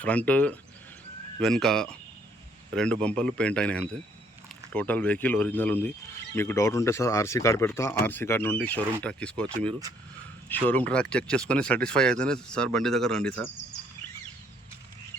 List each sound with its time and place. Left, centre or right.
0.0 s speech: centre